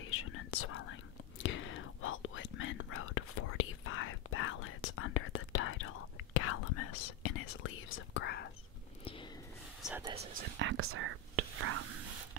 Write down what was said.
And swelling. Walt Whitman wrote 45 ballads under the title Calamus in his Leaves of Grass. So this is an excerpt from